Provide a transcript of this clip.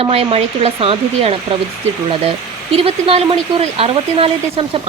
മഴയ്ക്കുള്ള സാധ്യതയാണ് പ്രവചിച്ചിട്ടുള്ളത്. 24 മണിക്കൂറിൽ 64.